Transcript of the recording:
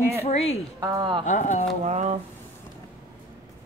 Free. Uh-oh. Well.